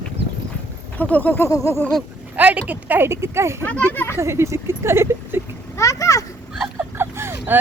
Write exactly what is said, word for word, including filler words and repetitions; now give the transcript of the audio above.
हो हो हो हो हो हो हो. अय, डिक्कीत काय, डिक्कीत काय, डिक्कीत काय, डिक्कीत काय? काका.